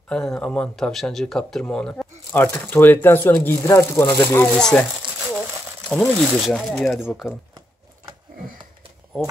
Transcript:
Aa, aman tavşancığı kaptırma ona. Artık tuvaletten sonra giydir artık ona da bir elbise. Onu mu giydireceğim? İyi hadi bakalım.